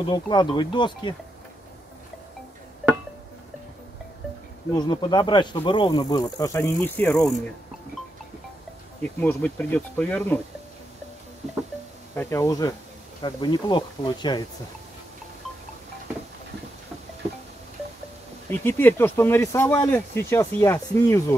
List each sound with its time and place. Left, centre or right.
0.0 s speech: centre
4.7 s speech: centre
9.2 s speech: centre
12.2 s speech: centre
18.5 s speech: centre